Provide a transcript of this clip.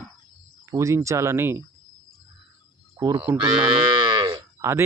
పూజించాలని కోరుకుంటున్నాను. అదే.